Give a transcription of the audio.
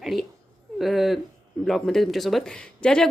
आणि ब्लॉगमध्ये तुमच्यासोबत ज्या ज्या.